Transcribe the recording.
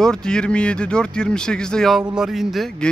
4.27, 4.28'de yavruları indi.